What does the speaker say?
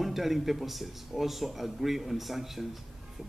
Monitoring purposes, also agree on sanctions for.